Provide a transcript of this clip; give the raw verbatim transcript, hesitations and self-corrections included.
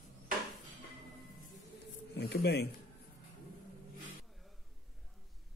Muito bem.